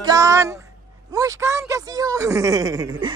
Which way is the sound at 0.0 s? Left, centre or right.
Centre.